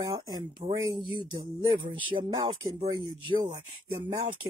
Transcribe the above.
And bring you deliverance. Your mouth can bring you joy. Your mouth can